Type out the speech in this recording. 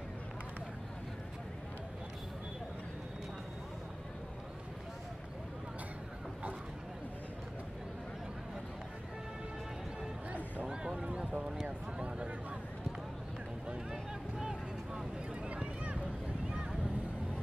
ଟଙ୍କ ନି ତ ନି ଆସୁଛି, କେନ୍ତା ଲାଗେ? ଟଙ୍କ ନି।